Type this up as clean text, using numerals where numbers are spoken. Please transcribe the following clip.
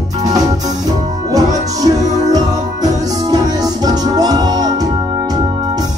Watcher of the skies, watcher of.